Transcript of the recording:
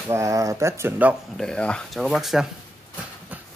và test chuyển động để cho các bác xem.